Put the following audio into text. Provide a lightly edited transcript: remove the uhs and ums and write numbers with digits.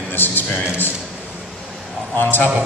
In this experience. On top of